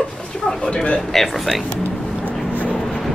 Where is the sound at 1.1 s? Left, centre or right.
Centre.